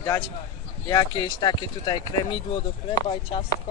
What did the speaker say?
Widać jakieś takie tutaj kremidło do chleba i ciastko.